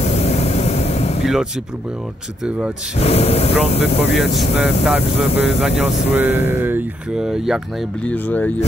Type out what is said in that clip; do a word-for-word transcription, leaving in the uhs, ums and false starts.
Piloci próbują odczytywać prądy powietrzne tak, żeby zaniosły ich jak najbliżej.